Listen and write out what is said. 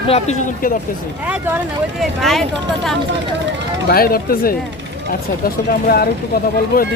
আপনার আত্মীয় স্বজন কে ধরতেছে? ভাই ধরতেছে। আচ্ছা দর্শক, আমরা আর একটু কথা বলবো।